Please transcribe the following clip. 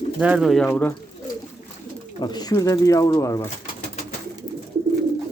Nerede o yavru? Bak şurada bir yavru var bak.